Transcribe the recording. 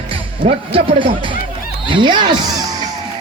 ഒരൊറ്റപ്പിടുത്തം. Yes.